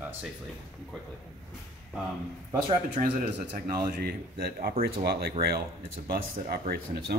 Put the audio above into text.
Safely and quickly. Bus rapid transit is a technology that operates a lot like rail. It's a bus that operates in its own